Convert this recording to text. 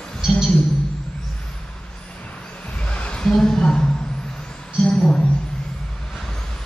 10-2. 11-5. 10-4.